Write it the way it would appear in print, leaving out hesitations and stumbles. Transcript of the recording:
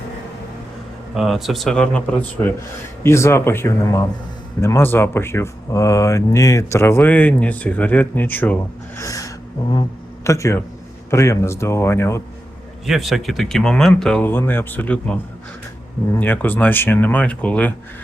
Це все гарно працює. І запахів нема. Нема запахів. Ні трави, ні сигарет, нічого. Таке приємне здивування. От є всякі такі моменти, але вони абсолютно ніякого значення не мають, коли.